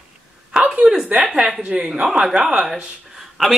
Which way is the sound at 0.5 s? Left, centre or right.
Right.